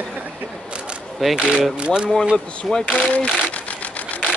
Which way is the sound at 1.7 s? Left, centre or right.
Right.